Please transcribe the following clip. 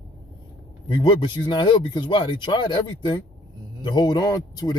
We would, but she's not here because why? They tried everything to hold on to it.